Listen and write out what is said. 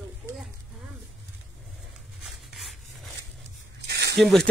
Kyëmpëjk.